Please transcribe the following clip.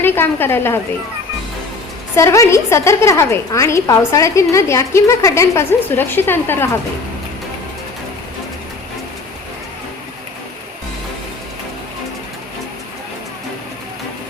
काम करायला हवे. सर्वांनी सतर्क राहावे आणि पावसाळ्यातील नद्या किंवा खड्ड्यांपासून सुरक्षित अंतर राहावे.